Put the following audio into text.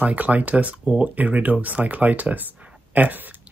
Cyclitis or iridocyclitis.